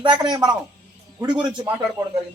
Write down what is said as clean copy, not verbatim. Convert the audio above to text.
ఇందాకనే మనం గుడి గురించి మాట్లాడుకోవడం జరిగింది.